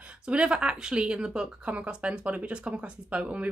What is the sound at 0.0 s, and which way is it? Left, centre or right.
Speech, right.